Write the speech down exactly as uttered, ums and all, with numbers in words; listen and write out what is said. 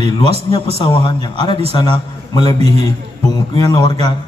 Luasnya pesawahan yang ada di sana melebihi pemukiman warga.